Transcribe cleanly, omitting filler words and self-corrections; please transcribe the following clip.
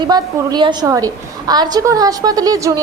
প্রতিবাদ পুরুলিয়া শহরে। আরজিকর হাসপাতালে জুনিয়র।